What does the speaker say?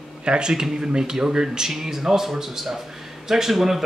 It actually can even make yogurt and cheese and all sorts of stuff. It's actually one of the